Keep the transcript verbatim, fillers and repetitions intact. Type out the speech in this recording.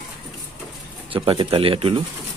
Coba kita lihat dulu.